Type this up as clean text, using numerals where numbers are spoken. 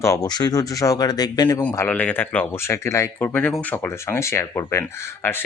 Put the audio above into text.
অবশ্যই ধৈর্য সহকারে দেখবেন এবং ভালো লেগে থাকলে অবশ্যই একটি লাইক করবেন এবং সকলের সঙ্গে শেয়ার করবেন। আর।